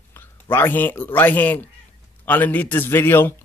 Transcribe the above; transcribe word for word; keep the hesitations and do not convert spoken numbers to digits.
Right hand, right hand underneath this video.